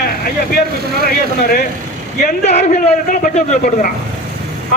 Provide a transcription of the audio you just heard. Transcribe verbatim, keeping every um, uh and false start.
ஐயா பேர் சொன்னாரு, ஐயா சொன்னாரு, எந்த அரசியல்வாதத்திலும் பச்சை போட்டுக்கிறான்.